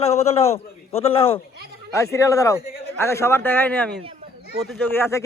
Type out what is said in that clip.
রাখো, বোতল রাখো, বোতল রাখো। আর সিরিয়ালে দাঁড়াও, আগে সবার দেখাই নি আমি। প্রতিযোগী আছে।